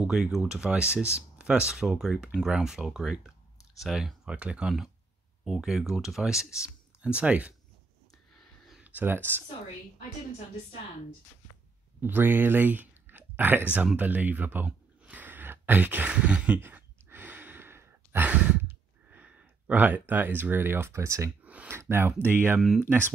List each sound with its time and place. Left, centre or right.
0.0 s speech: centre
7.0 s speech: centre
8.8 s speech: right
12.0 s speech: right
16.5 s sigh: right
18.3 s a sound: right
19.8 s speech: right